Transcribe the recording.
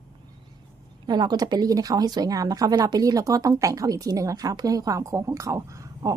แล้วเราก็จะไปรีดให้เขาให้สวยงามนะคะ เวลาไปรีดเราก็ต้องแต่งเขาอีกทีหนึ่งนะคะ เพื่อให้ความโค้งของเขาออก